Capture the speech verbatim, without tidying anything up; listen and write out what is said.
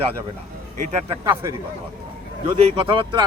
দেওয়া যাবে না। এটা একটা কাফেরি কথাবার্তা। যদি এই কথাবার্তা।